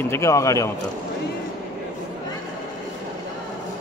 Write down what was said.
कि अगाडि आउँछ।